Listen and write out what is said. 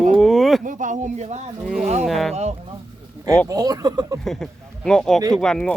มือปลาหุ่มเกี่ยวว่า นะ เอา ออก เงาะออกทุกวันเงาะ